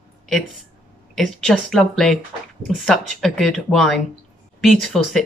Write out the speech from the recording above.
It's just lovely. Such a good wine. Beautiful.